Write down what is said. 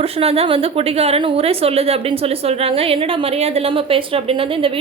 புருஷனா தான் வந்து குடிகாரன்னு ஊரே சொல்லுது அப்படின்னு சொல்லி சொல்கிறாங்க. என்னடா மரியாதை இல்லாமல் பேசுகிற அப்படின்னு வந்து இந்த.